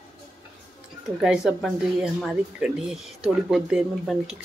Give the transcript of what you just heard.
तो गाइस अब बन रही है हमारी कढ़ी, थोड़ी बहुत देर में बन के।